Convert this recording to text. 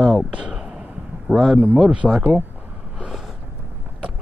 Riding a motorcycle.